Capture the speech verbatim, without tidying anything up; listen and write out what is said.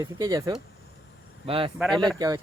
શીખી જશો. બસ. બરાબર. એટલે જ કહેવાય.